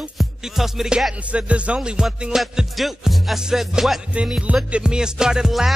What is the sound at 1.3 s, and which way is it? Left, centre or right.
Music, right.